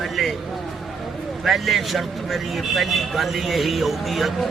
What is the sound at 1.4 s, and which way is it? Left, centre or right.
Speech, centre.